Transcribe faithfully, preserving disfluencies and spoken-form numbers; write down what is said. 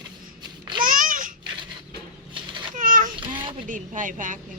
อ้าไปดินไผ่พักนี่